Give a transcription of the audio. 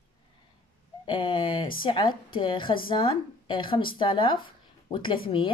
سعة خزان 5300.